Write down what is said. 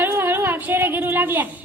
हळूहळू अक्षरे गिरू लागल्या.